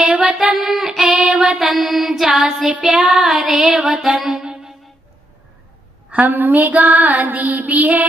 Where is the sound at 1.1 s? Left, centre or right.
Right.